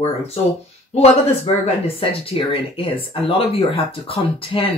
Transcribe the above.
World. So whoever this Virgo and the Sagittarian is, a lot of you have to contend.